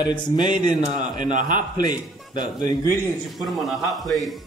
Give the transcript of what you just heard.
It's made in a hot plate. The ingredients, you put them on a hot plate.